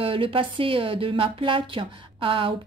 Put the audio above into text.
Le passer de ma plaque à